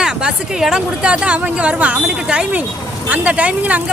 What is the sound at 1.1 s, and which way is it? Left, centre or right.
Speech, centre.